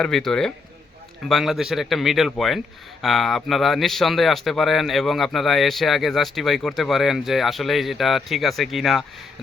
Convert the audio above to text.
ভিতরে বাংলাদেশের একটা মিডল পয়েন্ট। আপনারা নিঃসন্দেহে আসতে পারেন এবং আপনারা এসে আগে জাস্টিফাই করতে পারেন যে আসলে এটা ঠিক আছে কি না।